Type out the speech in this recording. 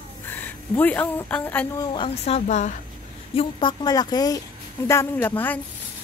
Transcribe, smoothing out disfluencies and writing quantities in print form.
Boy, ang saba, yung pack malaki, ang daming laman.